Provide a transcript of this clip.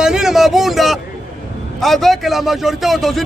Jeanine Mabunda, avec la majorité oyo tozwi.